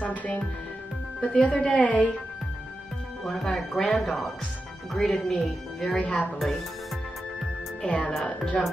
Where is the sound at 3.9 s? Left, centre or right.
Centre.